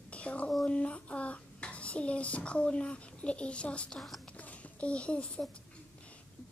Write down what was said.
Krona, Ceciliens krona lyser starkt i huset.